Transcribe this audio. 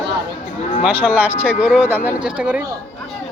মাশাআল্লাহ, আসছে গরু, দাম জানার চেষ্টা করি।